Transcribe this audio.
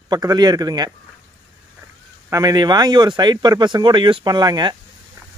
பக்கத்துலேயே இருக்குதுங்க. நம்ம இதை வாங்கி ஒரு சைட் பர்பஸும் கூட யூஸ் பண்ணலாங்க.